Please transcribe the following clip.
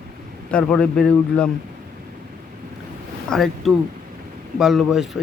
তারপরে বেড়ে উঠলাম, আর একটু বাল্য বয়স।